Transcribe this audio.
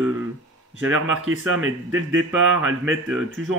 J'avais remarqué ça, mais dès le départ, elles mettent toujours